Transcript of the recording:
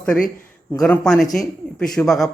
तरी गरम पाण्याची पिशवी बघा.